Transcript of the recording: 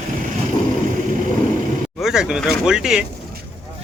बघू शकतो मित्रांनो, गोल्टी आहे.